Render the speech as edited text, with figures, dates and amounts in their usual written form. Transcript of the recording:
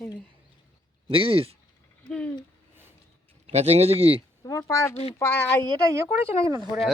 দেখেছিস? প্যাঁচে গেছে কি? তোমার পা এটা ইয়ে করেছে নাকি না ধরে?